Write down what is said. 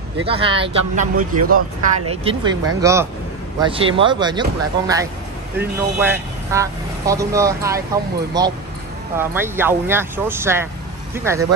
Chỉ có 250 triệu thôi, 209 phiên bản G. Và xe mới về nhất là con này, Innova Fortuner 2011, máy dầu nha, số sàn. Chiếc này thì bên